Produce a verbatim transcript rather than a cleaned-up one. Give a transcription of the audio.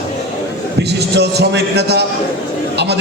বিশিষ্ট শ্রমিক নেতা আমাদের।